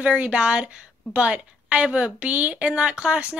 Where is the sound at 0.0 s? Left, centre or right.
Right.